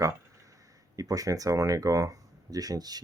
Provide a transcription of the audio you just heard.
I poświęcono niego 10.